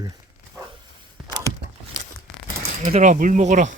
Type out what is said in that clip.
얘들아, 물 먹어라.